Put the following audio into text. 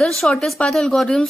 Shortest path algorithm.